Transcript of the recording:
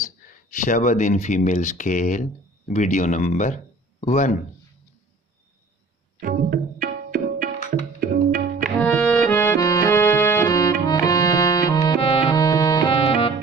Shabad in female scale, video number 1.